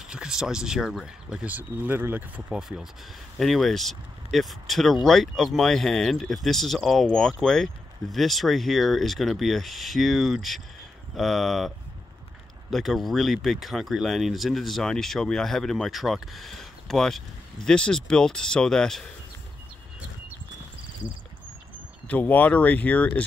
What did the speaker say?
Look at the size of this yard, Ray. Like, it's literally like a football field. Anyways, if to the right of my hand, if this is all walkway, this right here is going to be a huge, like a really big concrete landing. It's in the design he showed me. I have it in my truck. But this is built so that the water right here is